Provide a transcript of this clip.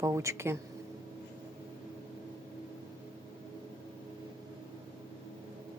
Паучки.